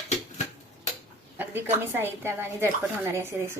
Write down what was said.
अगदी कमी साहित्यात आणि झटपट होणारी अशी रेसिपी.